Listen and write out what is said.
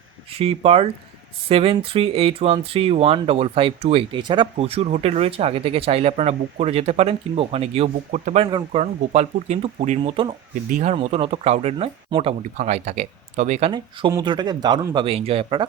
Sea pearl, 7381315528। এছাড়া প্রচুর hotel রয়েছে, আগে থেকে চাইলে আপনারা বুক করে যেতে পারেন কিংবা ওখানে গিয়েও বুক করতে পারেন, কারণ গোপালপুর কিন্তু পুরীর মতন, দীঘার মতন অত ক্রাউডেড নয়, মোটামুটি ফাঁকাই থাকে। তবে এখানে সমুদ্রটাকে দারুণভাবে এনজয় আপনারা।